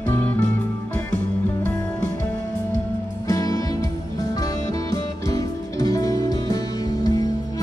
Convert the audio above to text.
(no speech)